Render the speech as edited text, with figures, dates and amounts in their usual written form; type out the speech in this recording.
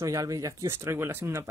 Soy Albe y aquí os traigo la segunda parte.